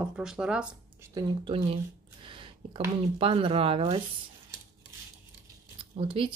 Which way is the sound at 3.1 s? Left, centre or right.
Right.